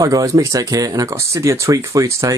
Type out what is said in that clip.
Hi guys, Mikitech here, and I've got a Cydia tweak for you today